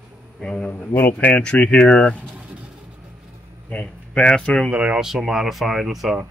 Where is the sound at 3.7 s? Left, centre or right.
Centre.